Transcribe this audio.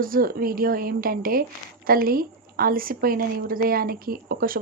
రోజు వీడియో ఏమిటంటే, తల్లి అలసిపోయిన నీ హృదయానికి ఒక శుభ.